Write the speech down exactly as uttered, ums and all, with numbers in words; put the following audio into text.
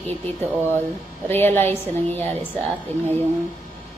Tito All. Realize na nangyayari sa atin ngayong.